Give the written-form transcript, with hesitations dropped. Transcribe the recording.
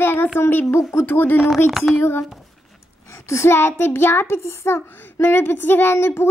Rassemblé beaucoup trop de nourriture. Tout cela était bien appétissant, mais le petit renne ne